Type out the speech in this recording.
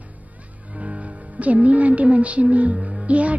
Gemini లాంటి మనిషిని ఏ.